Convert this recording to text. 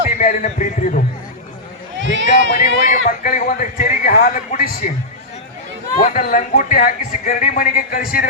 ಮೇಲಿನ ಪ್ರೀತಿ ಇದು. ಹಿಂಗ ಮನೆಗೆ ಹೋಗಿ ಮಕ್ಕಳಿಗೆ ಒಂದು ಚೆರಿಗೆ ಹಾಲು ಕುಡಿಸಿ, ಒಂದು ಲಂಗೂಟಿ ಹಾಕಿಸಿ ಗರಡಿ ಮನೆಗೆ ಕಳಿಸಿದ್ರೆ.